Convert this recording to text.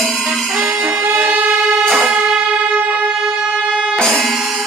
(no speech)